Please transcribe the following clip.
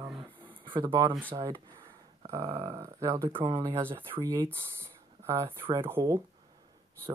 For the bottom side, the Edelkrone only has a 3/8 thread hole. So